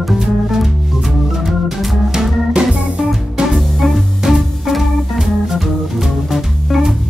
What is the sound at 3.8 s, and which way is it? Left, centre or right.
Music, centre.